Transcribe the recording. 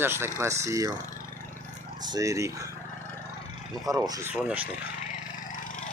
Соняшник насіяв цей рік. Ну, хороший соняшник.